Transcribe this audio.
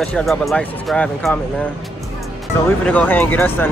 Make sure y'all drop a like, subscribe, and comment, man. So we finna go ahead and get us something.